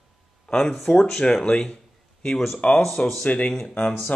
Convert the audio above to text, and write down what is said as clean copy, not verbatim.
Unfortunately, he was also sitting on some